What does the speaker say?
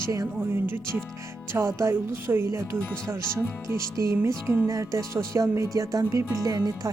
Yaşayan oyuncu çift Çağatay Ulusoy ile Duygu Sarışın geçtiğimiz günlerde sosyal medyadan birbirlerini